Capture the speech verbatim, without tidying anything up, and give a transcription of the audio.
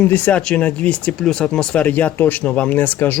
Сімдесят чи на двісті плюс атмосфер, я точно вам не скажу.